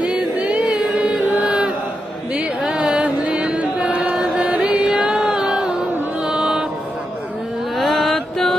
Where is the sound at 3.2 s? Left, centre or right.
Right.